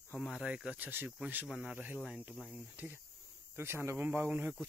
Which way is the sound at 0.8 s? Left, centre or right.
Right.